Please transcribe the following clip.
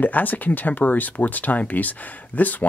As a contemporary sports timepiece, this one